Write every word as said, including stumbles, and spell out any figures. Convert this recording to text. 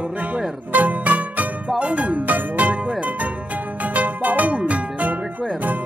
Recuerdos, baúl de los recuerdos, baúl de los recuerdos.